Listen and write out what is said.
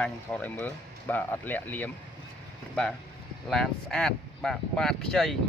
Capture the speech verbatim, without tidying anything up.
ខ្ញុំថតឲ្យមើលបាទអត់លាក់លៀមបាទឡានស្អាតបាទបាតខ្ចី។